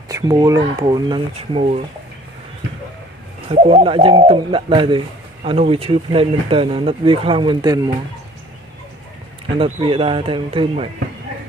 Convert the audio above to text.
ឈ្មោលបងប្អូននឹងឈ្មោលហើយបងដាក់យ៉ាងទំដាក់ដែរទេអានោះវាឈឺភ្នែកមែនតើអាណិតវាខ្លាំងមែនតើហ្មងអាណិតវាដែរតែមិនធ្វើម៉េច។